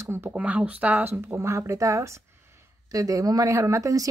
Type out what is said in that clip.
Un poco más ajustadas, un poco más apretadas. Entonces debemos manejar una tensión.